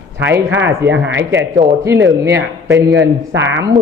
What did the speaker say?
ใช้ค่าเสียหายแก่โจทก์ที่1เนี่ยเป็นเงิน